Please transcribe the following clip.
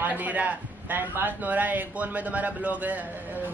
नहीं रहा, time pass नहीं हो रहा है। एक फोन में तुम्हारा ब्लॉग।